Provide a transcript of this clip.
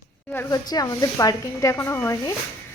বার করছি, আমাদের পার্কিংটা এখনও হয়নি।